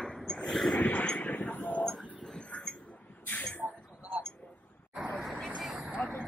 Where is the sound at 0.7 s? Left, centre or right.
Left.